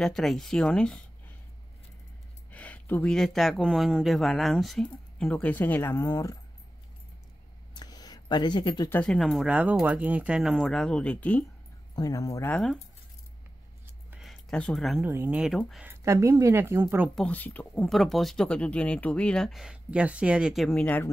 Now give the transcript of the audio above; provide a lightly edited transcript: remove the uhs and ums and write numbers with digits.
Las traiciones. Tu vida está como en un desbalance en lo que es en el amor. Parece que tú estás enamorado o alguien está enamorado de ti o enamorada. Estás ahorrando dinero. También viene aquí un propósito que tú tienes en tu vida, ya sea de terminar